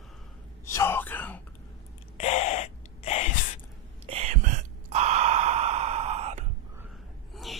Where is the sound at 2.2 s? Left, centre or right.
Left.